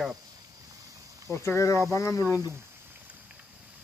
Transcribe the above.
Posso che la banana mi.